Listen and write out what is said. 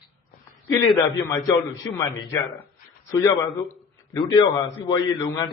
ကိလေသာဖြစ်မှာကြောက်လို့ရှုမှတ်နေကြတာ။ဆိုကြပါစို့လူတယောက်ဟာစီးပွားရေးလုပ်ငန်း။